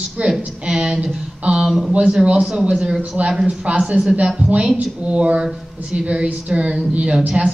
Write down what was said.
Script, and was there a collaborative process at that point, or was he a very stern, task?